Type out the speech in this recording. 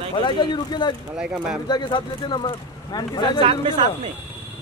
मलाइका जी रुकिए ना। मलाइका मैम। अमृता के साथ लेते ना मैम के साथ में, साथ में।